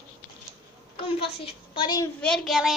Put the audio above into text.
Como vocês podem ver, galera.